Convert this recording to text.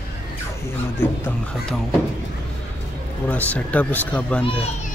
ये मैं देखता हूँ, दिखाता हूँ, पूरा सेटअप इसका बंद है।